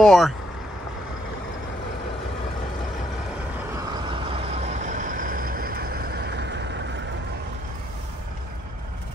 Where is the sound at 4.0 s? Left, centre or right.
Centre.